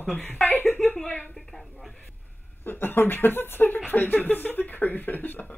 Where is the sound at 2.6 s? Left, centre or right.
Left.